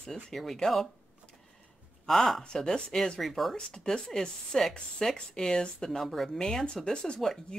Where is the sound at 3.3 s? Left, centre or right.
Centre.